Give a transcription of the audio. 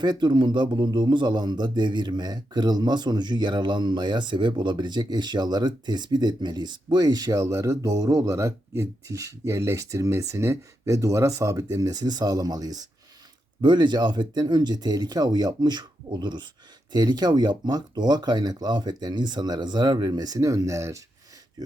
Afet durumunda bulunduğumuz alanda devirme, kırılma sonucu yaralanmaya sebep olabilecek eşyaları tespit etmeliyiz. Bu eşyaları doğru olarak yerleştirmesini ve duvara sabitlenmesini sağlamalıyız. Böylece afetten önce tehlike avı yapmış oluruz. Tehlike avı yapmak doğa kaynaklı afetlerin insanlara zarar vermesini önler.